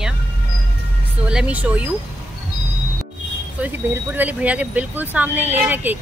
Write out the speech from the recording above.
So let me show you. तो इसी भेलपुरी वाले भैया के बिल्कुल सामने ये है।